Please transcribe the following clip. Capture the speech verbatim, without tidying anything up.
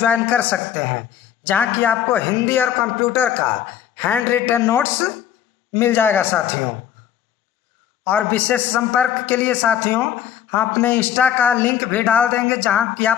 Join कर सकते हैं, जहां की आपको हिंदी और कंप्यूटर का hand written notes मिल जाएगा साथियों। और विशेष संपर्क के लिए साथियों हम अपने इंस्टा का लिंक भी डाल देंगे, जहां की आप।